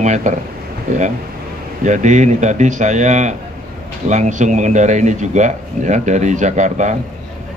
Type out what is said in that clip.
Ya. Jadi ini tadi saya langsung mengendarai ini juga ya dari Jakarta.